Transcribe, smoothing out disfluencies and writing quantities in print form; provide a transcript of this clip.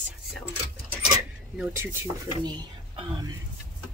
So no tutu for me.